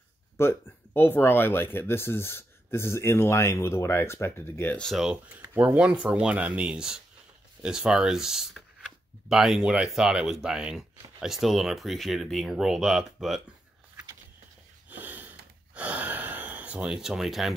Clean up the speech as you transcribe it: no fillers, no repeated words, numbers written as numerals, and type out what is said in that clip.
But overall, I like it. This is in line with what I expected to get. So we're 1 for 1 on these as far as buying what I thought I was buying. I still don't appreciate it being rolled up, but it's only so many times.